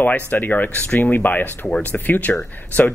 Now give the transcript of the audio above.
I study are extremely biased towards the future. So